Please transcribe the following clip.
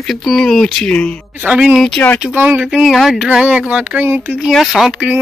कितनी ऊंची है। अभी नीचे आ चुका हूँ, लेकिन यहाँ डर है एक बात का, क्योंकि यहाँ सांप।